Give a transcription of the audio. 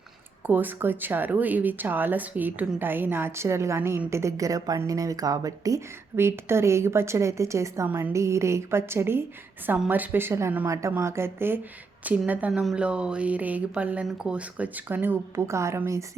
కోసుకొచ్చారు. ఇవి చాలా స్వీట్ ఉంటాయి, న్యాచురల్గానే ఇంటి దగ్గర పండినవి కాబట్టి. వీటితో రేగి పచ్చడి అయితే చేస్తామండి. ఈ రేగి పచ్చడి సమ్మర్ స్పెషల్ అనమాట. మాకైతే చిన్నతనంలో ఈ రేగి పళ్ళను కోసుకొచ్చుకొని ఉప్పు కారం వేసి.